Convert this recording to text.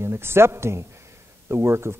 And accepting the work of